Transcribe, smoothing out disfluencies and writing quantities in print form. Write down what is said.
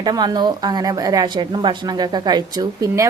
വന്നു. അങ്ങനെ രാജേട്ടനും ഭക്ഷണമൊക്കെ കഴിച്ചു. പിന്നെ.